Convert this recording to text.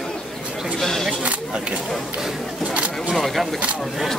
Okay. No, I got in the car.